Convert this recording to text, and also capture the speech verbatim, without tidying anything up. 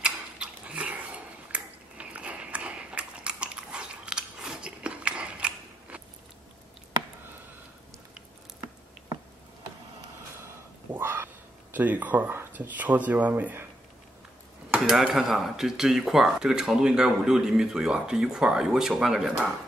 哇，这一块儿真超级完美！给大家看看啊，这这一块儿，这个长度应该五六厘米左右啊，这一块儿有个小半个脸大。